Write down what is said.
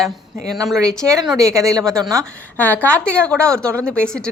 நம்மளுடைய சேரனுடைய கதையில் பார்த்தோம்னா கார்த்திகா கூட அவர் தொடர்ந்து பேசிட்டு.